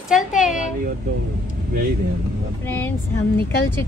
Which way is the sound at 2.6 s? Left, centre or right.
Centre.